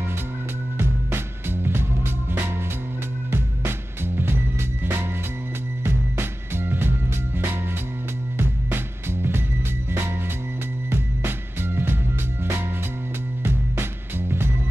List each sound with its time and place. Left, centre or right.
0.7 s music: right
8.6 s music: right
10.9 s music: right
13.4 s music: right